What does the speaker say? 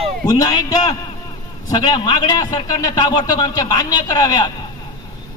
पुन्हा एकदा सगळ्या मागण्या सरकारने ताबडतोब आमच्या मान्य कराव्यात.